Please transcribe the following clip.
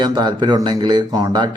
ചെയ്യാൻ താല്പര്യമുണ്ടെങ്കിൽ കോൺടാക്ട്.